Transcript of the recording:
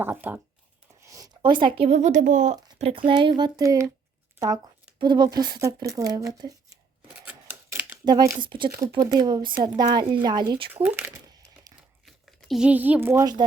Ось так, і ми будемо приклеювати. Так, будемо просто так приклеювати. Давайте спочатку подивимося на лялечку. Її можна.